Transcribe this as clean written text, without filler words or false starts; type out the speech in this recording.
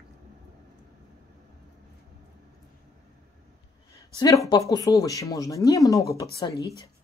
Сверху по вкусу овощи можно немного подсолить.